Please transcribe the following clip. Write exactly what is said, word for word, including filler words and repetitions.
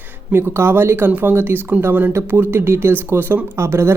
మీకు కావాలి, కన్ఫామ్గా తీసుకుంటామనంటే పూర్తి డీటెయిల్స్ కోసం ఆ బ్రదర్.